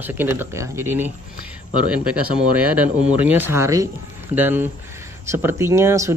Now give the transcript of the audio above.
Masukin dedek ya. Jadi ini baru NPK sama urea dan umurnya sehari dan sepertinya